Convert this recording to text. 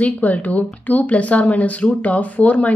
Equal to 2 plus or minus root of 4.